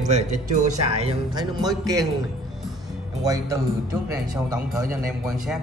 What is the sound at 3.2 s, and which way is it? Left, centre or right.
A man's voice, centre.